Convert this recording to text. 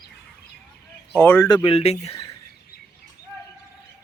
Old building.